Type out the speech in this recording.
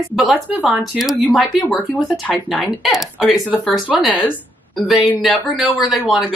But let's move on to you might be working with a type 9 if. Okay, so the first one is they never know where they want to go.